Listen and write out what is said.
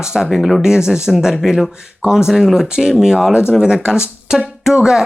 స్టాపింగ్లు, డీఎన్సెషన్ థెరపీలు, కౌన్సిలింగ్లు వచ్చి మీ ఆలోచన విధానం కన్స్ట్రక్టివ్గా.